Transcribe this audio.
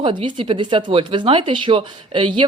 250 вольт. Ви знаєте, що є.